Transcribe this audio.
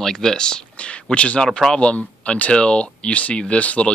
Like this, which is not a problem until you see this little